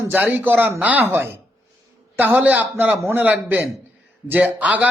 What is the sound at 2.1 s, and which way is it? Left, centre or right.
Speech, right.